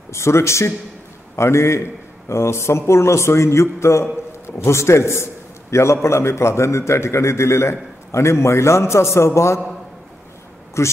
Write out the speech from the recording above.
सुरक्षित आणि संपूर्ण सोयींयुक्त हॉस्टेल्स याला पण आम्ही प्राधान्य त्या ठिकाणी दिलेलं आहे. आणि महिलांचा सहभाग. कृषी.